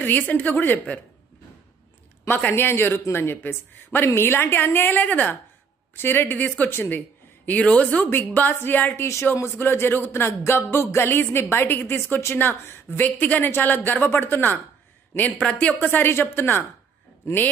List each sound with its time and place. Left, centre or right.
0.0 s a woman's voice: left
2.2 s speech: left
7.4 s speech: left
9.0 s speech: left
9.3 s speech: left
14.0 s speech: left
15.4 s a woman's voice: centre
15.8 s speech: left
16.1 s speech: left